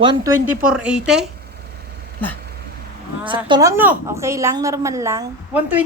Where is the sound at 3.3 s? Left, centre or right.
Centre.